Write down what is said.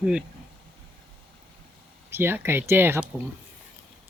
พืช เพี้ยไก่แจ้ครับผม